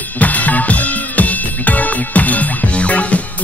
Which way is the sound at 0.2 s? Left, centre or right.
Left.